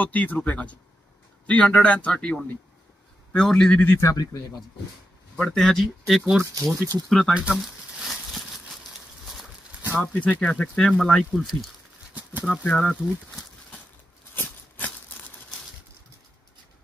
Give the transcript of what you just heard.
30 रुपए का जी, 330 only, pure Lizzy busy fabric रहेगा जी। बढ़ते हैं जी एक और बहुत ही खूबसूरत आइटम, आप इसे कह सकते हैं मलाई कुल्फी। इतना प्यारा सूट।